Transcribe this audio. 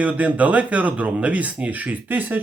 Один далекий аеродром на відстані 6000.